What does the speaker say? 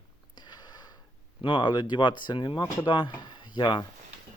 Ну, але діватися нема куди. Я